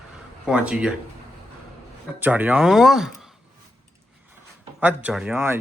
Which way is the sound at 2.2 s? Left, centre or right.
Centre.